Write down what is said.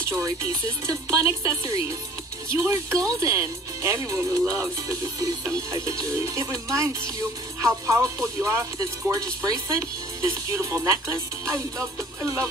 Jewelry pieces to fun accessories. You're golden. Every woman loves to receive some type of jewelry. It reminds you how powerful you are. This gorgeous bracelet, this beautiful necklace. I love them. I love